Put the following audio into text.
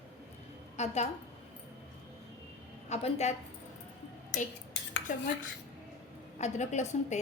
आता आपण त्यात 1 चमच अद्रक लसूण पेस्ट.